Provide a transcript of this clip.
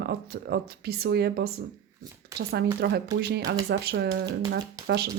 Odpisuję, bo czasami trochę później, ale zawsze na